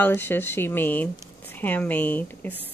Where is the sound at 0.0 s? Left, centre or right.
Centre.